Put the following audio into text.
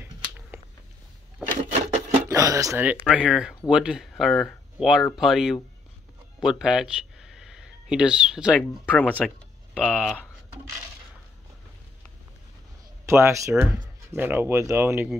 No, that's not it. Right here, wood or water putty, wood patch. He just, it's like pretty much like plaster made out of wood though, and you can